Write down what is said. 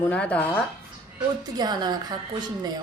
문화다. 어떻게 하나 갖고 싶네요.